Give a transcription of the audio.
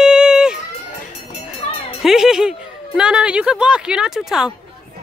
No, no, you could walk. You're not too tall.